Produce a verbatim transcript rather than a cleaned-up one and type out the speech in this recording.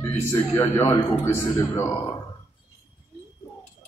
Dice que hay algo que celebrar.